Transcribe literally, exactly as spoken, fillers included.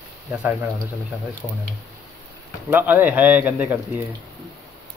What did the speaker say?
या साइड में डालो, चलो शायद इसको होने दो। अरे है गंदे कर दिए।